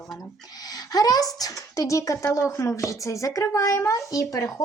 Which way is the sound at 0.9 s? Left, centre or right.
Left.